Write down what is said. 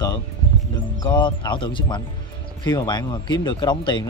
Đừng có ảo tưởng sức mạnh. Khi mà bạn mà kiếm được cái đống tiền.